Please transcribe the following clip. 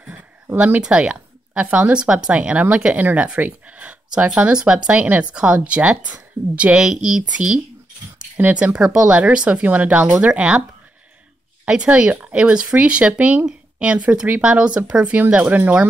Let me tell you, I found this website and I'm like an internet freak. So I found this website and it's called Jet, Jet, and it's in purple letters. So if you want to download their app, I tell you, it was free shipping, and for 3 bottles of perfume that would have